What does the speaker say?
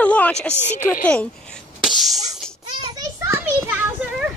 Launch a secret thing. They saw me, Bowser.